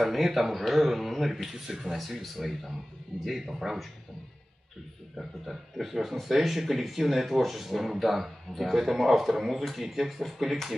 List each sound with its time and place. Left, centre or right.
0.0 s speech: centre
5.1 s speech: centre